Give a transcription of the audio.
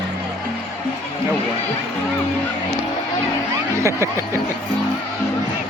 Yawwa.